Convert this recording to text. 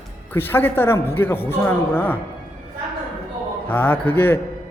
그 샥에 따라 무게가 거기서 나는구나. 아, 그게.